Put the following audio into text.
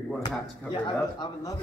You want a hat to cover it up? I would love.